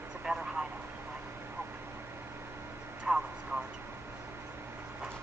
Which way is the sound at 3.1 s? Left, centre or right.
Centre.